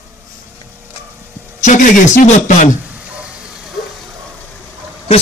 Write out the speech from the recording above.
Csak egész nyugodtan.